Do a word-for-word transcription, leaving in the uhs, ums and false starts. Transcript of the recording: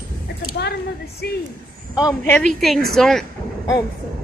At the bottom of the sea. Um, heavy things don't um.